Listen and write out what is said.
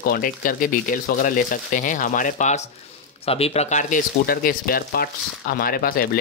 Contact करके details वगैरह ले सकते हैं। हमारे पास सभी प्रकार के स्कूटर के स्पेयर पार्ट्स हमारे पास अवेलेबल।